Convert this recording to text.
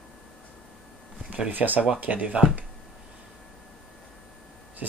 De lui faire savoir qu'il y a des vagues. C'est